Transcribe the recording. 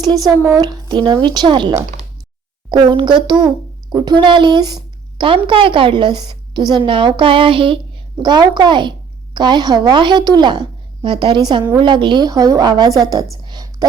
समोर. तिनं विचारलं, कोण ग तू? कुठून आलीस? काम काय काढलंस? तुझं नाव काय आहे? गाव काय? काय हवं आहे तुला? म्हातारी सांगू लागली हळू आवाजातच.